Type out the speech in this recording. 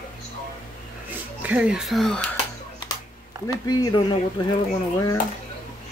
Okay, so lippy, don't know what the hell I want to wear.